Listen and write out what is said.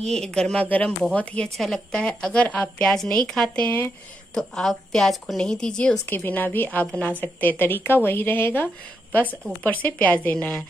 ये गर्मा गर्म बहुत ही अच्छा लगता है। अगर आप प्याज नहीं खाते हैं तो आप प्याज को नहीं दीजिए, उसके बिना भी आप बना सकते हैं। तरीका वही रहेगा, बस ऊपर से प्याज देना है।